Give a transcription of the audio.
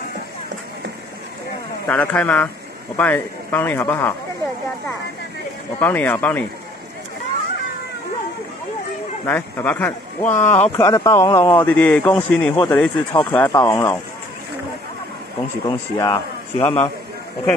打得开吗？我帮你好不好？这里有胶带。我帮你啊，帮你。来，爸爸看，哇，好可爱的霸王龙哦，弟弟，恭喜你获得了一只超可爱霸王龙，恭喜恭喜啊！喜欢吗？我可以。